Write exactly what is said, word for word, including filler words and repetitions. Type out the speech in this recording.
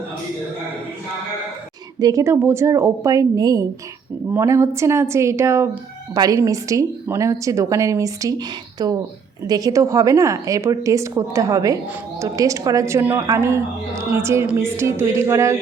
দেখে তো বোঝার উপায় নেই, মনে হচ্ছে না যে এটা বাড়ির মিষ্টি, মনে হচ্ছে দোকানের মিষ্টি। তো দেখে তো হবে না, এরপর টেস্ট করতে হবে। তো টেস্ট করার জন্য আমি নিজের মিষ্টি তৈরি করা।